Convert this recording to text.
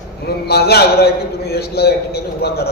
म्हणून माझा आग्रह आहे की तुम्ही यशला या ठिकाणी उभा करा.